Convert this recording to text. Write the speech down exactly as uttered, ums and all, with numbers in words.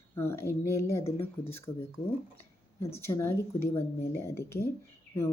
ಎಣ್ಣೆಯಲ್ಲೇ ಅದನ್ನು ಕುದಿಸ್ಕೋಬೇಕು. ಅದು ಚೆನ್ನಾಗಿ ಕುದಿ ಬಂದಮೇಲೆ ಅದಕ್ಕೆ ನಾವು.